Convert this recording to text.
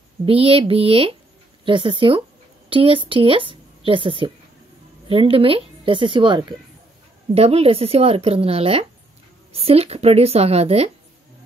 BA BA recessive, TS TS recessive, ரெண்டுமே ரெசசிவாக இருக்குது. Double ரெசசிவாக இருக்கிறதுனால சில்க் ப்ரொடியூஸ் ஆகாது.